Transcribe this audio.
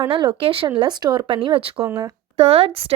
லொக்கேஷனில் ஸ்டோர் பண்ணி வச்சுக்கோங்க. தேர்ட்.